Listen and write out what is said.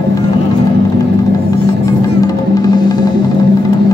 (no speech)